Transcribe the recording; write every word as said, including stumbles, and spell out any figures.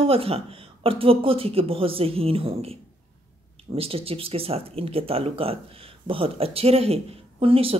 हुआ था और तवक्को थी कि बहुत ज़हीन होंगे। मिस्टर चिप्स के साथ इनके ताल्लुकात बहुत अच्छे रहे। उन्नीस सौ।